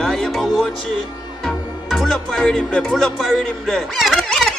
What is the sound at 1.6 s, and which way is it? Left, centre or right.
Music, left.